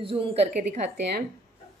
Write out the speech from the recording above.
Zoom करके दिखाते हैं।